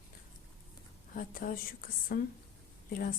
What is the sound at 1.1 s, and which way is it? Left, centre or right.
A woman's voice, left.